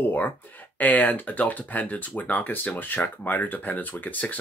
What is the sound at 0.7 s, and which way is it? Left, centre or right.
Speech, left.